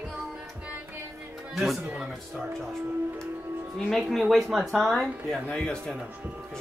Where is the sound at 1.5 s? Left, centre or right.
Centre.